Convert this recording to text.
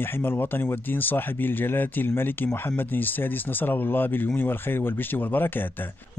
حمى الوطن والدين صاحب الجلالة الملك محمد السادس نصره الله باليمن والخير والبشر والبركات.